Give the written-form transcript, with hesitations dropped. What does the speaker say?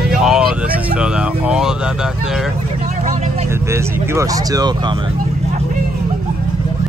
All of this is filled out. All of that back there is busy. People are still coming.